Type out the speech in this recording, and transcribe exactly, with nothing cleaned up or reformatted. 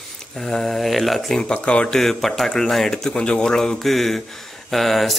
எல்லாத்துலேயும் பக்காவாட்டு பட்டாக்கள்லாம் எடுத்து கொஞ்சம் ஓரளவுக்கு.